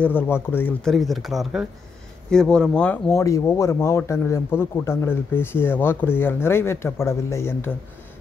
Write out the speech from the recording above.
தேர்தல் வாக்குறுதிகள் தெரிவித்திருக்கிறார்கள். இதுபோல மோடி ஒவ்வொரு மாவட்டங்களிலும் பொதுக்கூட்டங்களில் பேசிய வாக்குறுதிகள் நிறைவேற்றப்படவில்லை என்று.